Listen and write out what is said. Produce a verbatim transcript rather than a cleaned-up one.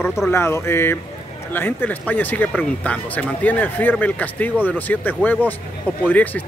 Por otro lado, eh, la gente de España sigue preguntando, ¿se mantiene firme el castigo de los siete juegos o podría existir?